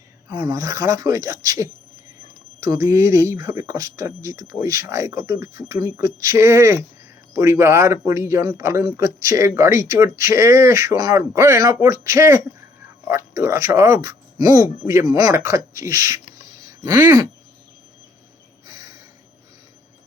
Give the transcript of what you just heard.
আমার মাথা খারাপ হয়ে যাচ্ছে। তোদের এইভাবে কষ্টার্জিত পয়সায় কত ফুটুনি করছে, পরিবার পরিজন পালন করছে, গাড়ি চড়ছে, সোনার গয়না পড়ছে, আর তোরা সব মুখ বুজে মার খাচ্ছিস। হুম।